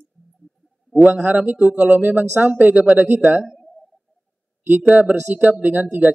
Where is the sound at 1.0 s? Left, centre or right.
Right.